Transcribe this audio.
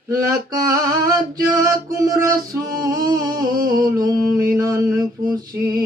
লাকাদ জাকুম রাসূলুম মিন আনফুসিকুম।